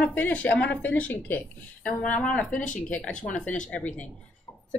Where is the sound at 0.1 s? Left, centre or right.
Left.